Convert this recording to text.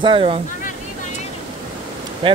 ¿Sabe, va?